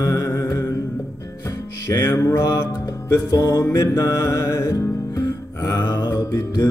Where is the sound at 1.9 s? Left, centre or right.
Left.